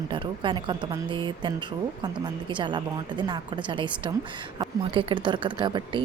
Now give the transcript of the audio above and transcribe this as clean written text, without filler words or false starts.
ఉంటారు, కానీ కొంతమంది తినరు, కొంతమందికి చాలా బాగుంటుంది. నాకు కూడా చాలా ఇష్టం. మాకు ఇక్కడ దొరకదు కాబట్టి.